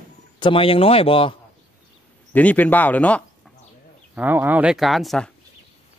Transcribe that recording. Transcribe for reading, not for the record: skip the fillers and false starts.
สมัยยังน้อยบ่ เดี๋ยวนี้เป็นบ่าวแล้วเนาะ เอา ได้การซะ